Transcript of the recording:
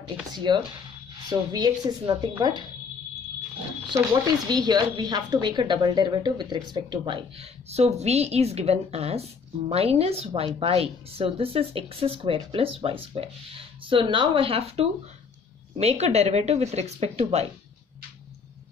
It's here. So Vx is nothing but, so what is v here? We have to make a double derivative with respect to y. So v is given as minus y by, so this is x square plus y square. So now I have to make a derivative with respect to y.